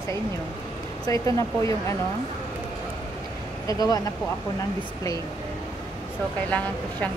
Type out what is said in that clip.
Sa inyo. So ito na po yung ano, gagawa na po ako ng display. So kailangan ko siyang